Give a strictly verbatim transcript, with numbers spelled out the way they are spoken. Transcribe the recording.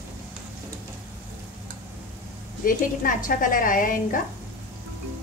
देखिए कितना अच्छा कलर आया है इनका।